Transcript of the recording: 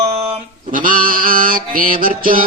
మమాగ్నే వర్చో.